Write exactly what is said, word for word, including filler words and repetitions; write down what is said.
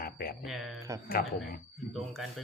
แปด แม่ ครับ ครับผม ตรงกันไป